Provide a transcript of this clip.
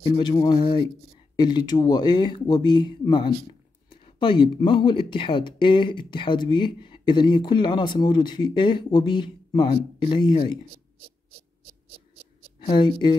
المجموعة هاي اللي جوا A و B معا. طيب ما هو الاتحاد؟ A اتحاد B، إذا هي كل العناصر الموجودة في A و B معا اللي هي هاي A.